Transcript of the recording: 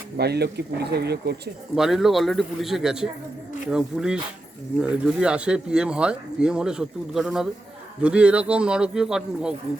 বাড়ির লোক কি পুলিশে অভিযোগ করছে? বাড়ির লোক অলরেডি পুলিশে গেছে এবং পুলিশ যদি আসে, পিএম হয়, পিএম হলে সত্যি উদ্ঘাটন হবে। যদি এরকম নরকীয়।